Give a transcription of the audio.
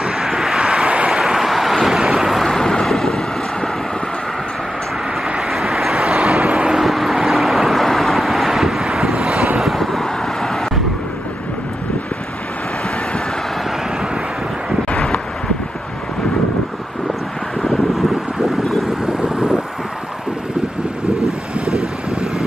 (no speech)